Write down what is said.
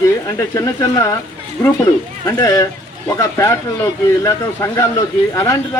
అంటే చిన్న చిన్న గ్రూపులు, అంటే ఒక పేటల్లోకి లేకపోతే సంఘాల్లోకి అలాంటి.